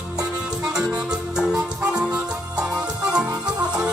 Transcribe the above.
(no speech)